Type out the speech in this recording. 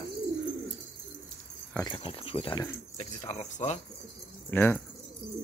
هات لك، هات لك شوية علف. بدك زيت على الرفصات؟ لا.